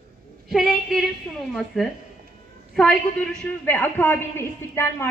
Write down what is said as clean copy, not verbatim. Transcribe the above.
Çelenklerin sunulması, saygı duruşu ve akabinde İstiklal Marşı.